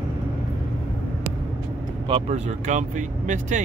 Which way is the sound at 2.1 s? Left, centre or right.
Right.